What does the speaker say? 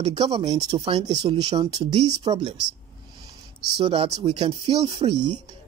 The government to find a solution to these problems so that we can feel free.